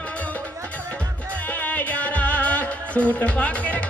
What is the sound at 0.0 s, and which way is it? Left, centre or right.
Music, left.